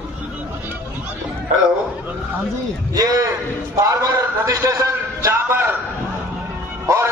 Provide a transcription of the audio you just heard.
Hello, हाँ जी, ये farmer registration जहां पर और।